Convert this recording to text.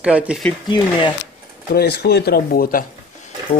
Сказать, эффективнее происходит работа.